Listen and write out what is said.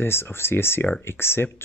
Of CSCR except